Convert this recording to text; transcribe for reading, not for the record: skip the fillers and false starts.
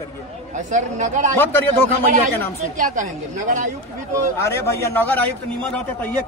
Sir नगर मत करिए धोखा मैया के नाम से। क्या कहेंगे नगर आयुक्त भी तो? अरे भैया, नगर आयुक्त नीमन रहते तो ये।